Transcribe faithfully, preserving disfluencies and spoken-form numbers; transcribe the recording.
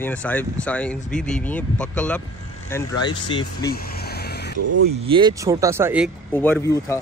Science भी दी हुई है, buckle up and drive safely। तो ये छोटा सा एक ओवरव्यू था।